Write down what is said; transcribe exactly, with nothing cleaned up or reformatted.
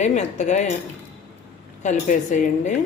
మెత్తగా కలిపేసేయండి.